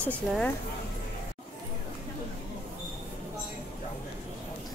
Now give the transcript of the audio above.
咧。